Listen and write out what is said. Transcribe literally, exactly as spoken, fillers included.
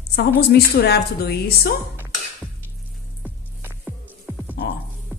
Só vamos misturar tudo isso. Ó.